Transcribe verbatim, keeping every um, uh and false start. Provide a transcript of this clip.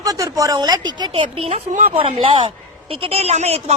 Tirupattur போறவங்கள ticket எப்படின்னா சும்மா போறோம்ல, டிக்கெட்டே இல்லாம ஏத்துவாங்க.